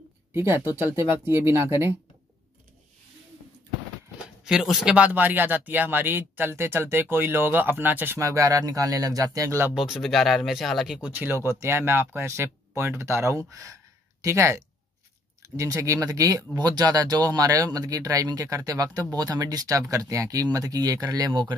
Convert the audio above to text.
ठीक है। तो चलते वक्त ये भी ना करें। फिर उसके बाद बारी आ जाती है हमारी, चलते चलते कोई लोग अपना चश्मा वगैरह निकालने लग जाते हैं ग्लव बॉक्स वगैरह में से। हालांकि कुछ ही लोग होते हैं, मैं आपको ऐसे पॉइंट बता रहा हूँ, ठीक है, जिनसे कि मतलब कि बहुत ज़्यादा जो हमारे मतलब कि ड्राइविंग के करते वक्त बहुत हमें डिस्टर्ब करते हैं कि मतलब कि ये कर ले वो कर।